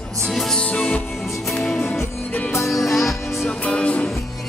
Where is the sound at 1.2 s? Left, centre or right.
Centre.